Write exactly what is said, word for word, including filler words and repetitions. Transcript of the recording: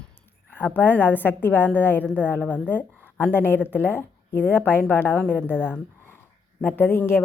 அப்போ அது சக்தி வாய்ந்ததாக இருந்ததால் வந்து அந்த நேரத்தில் இது பயன்பாடாகவும் இருந்ததாம். மற்றது இங்கே.